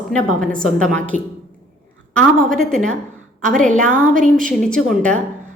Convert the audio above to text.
ഭവനം സ്വന്തമാക്കി. ആ ഭവനത്തിന് അവരെല്ലാവരെയും ക്ഷണിച്ചുകൊണ്ട്.